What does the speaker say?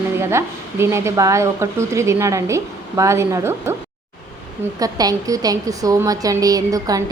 కదా, దీని అయితే బాగా ఒక 2-3 తిన్నాడండి, బాగా తిన్నాడు. ఇంకా thank you so much అండి. ఎందుకంటే.